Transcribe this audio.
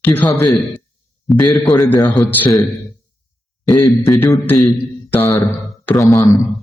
কিভাবে বের করে দেওয়া হচ্ছে, এই ভিডিওটি তার প্রমাণ।